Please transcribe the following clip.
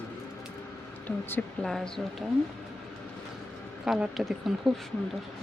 এটা হচ্ছে প্লাজোটা, কালারটা দেখুন খুব সুন্দর।